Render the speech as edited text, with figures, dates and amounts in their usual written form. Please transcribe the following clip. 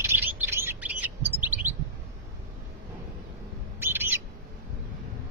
(no speech)